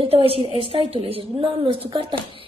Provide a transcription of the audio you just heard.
Él te va a decir esta y tú le dices, no, no es tu carta.